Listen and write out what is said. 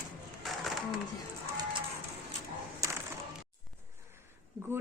Good.